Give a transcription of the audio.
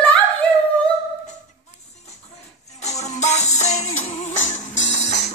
Love you! What I'm about to say.